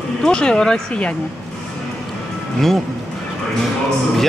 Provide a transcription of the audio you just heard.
Тоже россияне? Ну, я